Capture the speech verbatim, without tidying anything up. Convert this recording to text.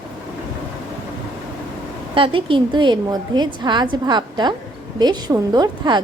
তাতে কিন্তু এর মধ্যে ঝাঁঝ ভাবটা বেশ সুন্দর থাকবে।